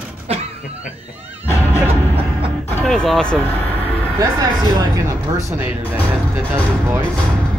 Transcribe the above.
That was awesome. That's actually like an impersonator that does his voice.